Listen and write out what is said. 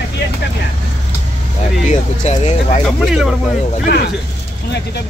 டீயை குடிச்சாரு, வாயில. கம்பெனியில் வரும்போது.